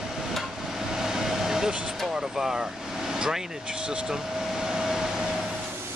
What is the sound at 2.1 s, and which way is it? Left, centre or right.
Vehicle, centre.